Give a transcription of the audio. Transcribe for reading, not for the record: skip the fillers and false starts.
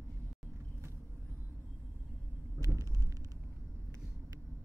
(no speech)